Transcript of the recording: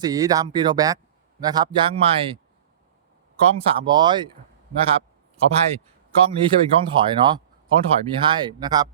สีดำ Piano Black นะครับยางใหม่ กล้อง 300 นะครับ ขออภัยกล้องนี้จะเป็นกล้องถอยเนาะกล้องถอยมีให้นะครับ